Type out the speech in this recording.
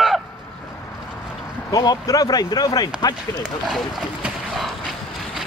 Kom op, eroverheen, eroverheen. Hartstikke idee. Oh, sorry.